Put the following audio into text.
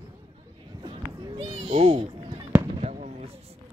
Ooh, that one was.